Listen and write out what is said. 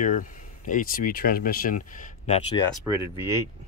Your 8-speed transmission, naturally aspirated V8.